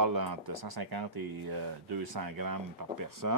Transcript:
Entre 150 et 200 grammes par personne.